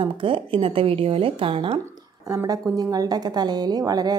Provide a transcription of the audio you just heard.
നമുക്ക് ഇന്നത്തെ വീഡിയോയിൽ കാണാം. നമ്മുടെ കുഞ്ഞുങ്ങളുടെയൊക്കെ തലയിൽ വളരെ